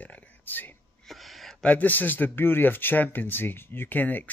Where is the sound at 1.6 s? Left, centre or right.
Left.